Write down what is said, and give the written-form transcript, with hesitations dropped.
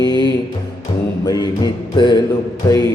உம்மை நித்தலும்.